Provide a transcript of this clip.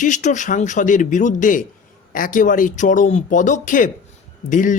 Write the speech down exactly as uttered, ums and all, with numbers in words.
বিশিষ্ট সাংসদের বিরুদ্ধে একেবারে চরম পদক্ষেপ দিল্লি।